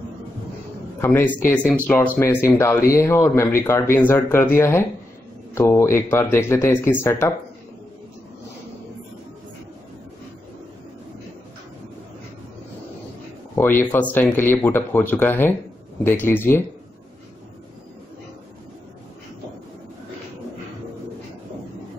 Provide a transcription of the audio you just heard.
हमने इसके SIM slots में सिम डाल दिए हैं और मेमोरी कार्ड भी इंसर्ट कर दिया है। तो एक बार देख लेते हैं इसकी सेटअप। और ये फर्स्ट टाइम के लिए बूटअप हो चुका है, देख लीजिए।